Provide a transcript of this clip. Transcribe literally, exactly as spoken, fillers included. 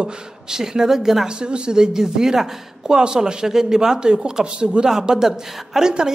Shixnado ganacsi u siday Jaziira, kuwaasoo la sheegay in dhibaato ay ku qabsatay gudaha badda. Arrintan.